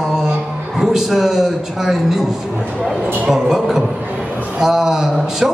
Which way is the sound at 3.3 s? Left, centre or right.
Centre.